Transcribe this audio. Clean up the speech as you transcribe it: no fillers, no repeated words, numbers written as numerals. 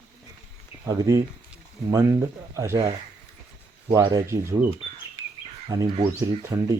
अगदी मंद अशा वाऱ्याची झुळूक आणि बोचरी थंडी.